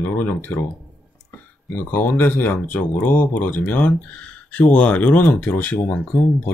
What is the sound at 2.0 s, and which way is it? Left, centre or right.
Speech, left.